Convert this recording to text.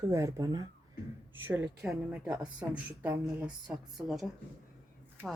Ver bana. Şöyle kendime de atsam şu damlalı saksıları.